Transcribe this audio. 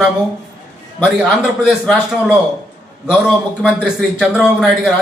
మరి ఆంధ్రప్రదేశ్ రాష్ట్రంలో గౌరవ ముఖ్యమంత్రి శ్రీ చంద్రబాబు నాయుడు గారి.